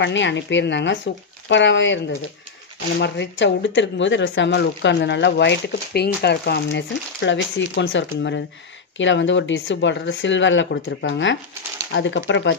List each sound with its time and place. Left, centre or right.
0.0 s speech: left